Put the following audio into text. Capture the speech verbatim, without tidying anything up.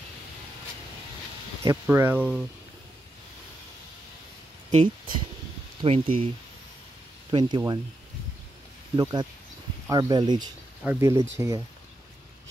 April eighth, twenty twenty-one. Look at our village, our village here.